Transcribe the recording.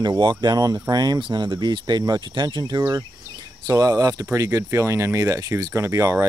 To walk down on the frames, none of the bees paid much attention to her, so that left a pretty good feeling in me that she was going to be all right.